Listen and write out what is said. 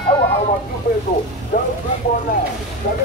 Ɛwɔ Ahomatorofoɔ so 0249.